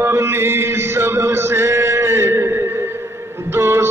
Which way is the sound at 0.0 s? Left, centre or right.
Right.